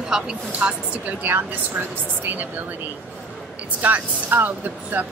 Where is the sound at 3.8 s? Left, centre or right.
Right.